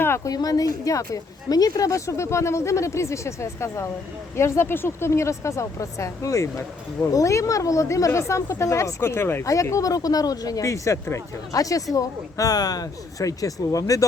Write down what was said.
Дякую, дякую. Мені треба, щоб ви, пане Володимире, прізвище своє сказали. Я ж запишу, хто мені розказав про це. Лимар Володимир. Лимар Володимир, ви сам Котелевський? Да, Котелевський. А якого ви року народження? 53-го. А число? А, ще й число вам не.